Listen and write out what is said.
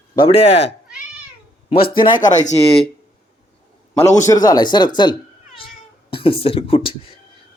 बाबड्या, मस्ती नाही करायची, मला उशीर झालाय. सरक, चल सर कुठ.